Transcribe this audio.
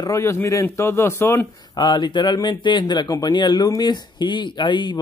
Rollos, miren, todos son literalmente de la compañía Loomis y hay